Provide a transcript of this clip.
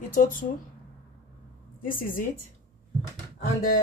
Itotu, this is it. And